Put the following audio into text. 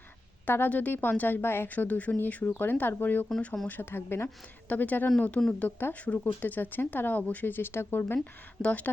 তারা যদি 50 বা 100 200 নিয়ে শুরু করেন তারপরেও কোনো সমস্যা থাকবে না। তবে যারা নতুন উদ্যোক্তা শুরু করতে চাচ্ছেন তারা অবশ্যই চেষ্টা করবেন 10টা।